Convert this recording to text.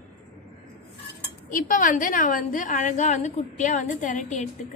இப்போ வந்து நான் வந்து அழகாக வந்து குட்டியாக வந்து திரட்டி எடுத்துக்கிறேன்.